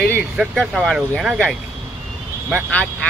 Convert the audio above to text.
मेरी इज्जत का सवाल हो गया ना गाइस। मैं आज।